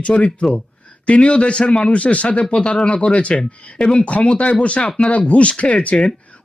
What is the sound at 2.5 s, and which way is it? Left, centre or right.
Speech, left.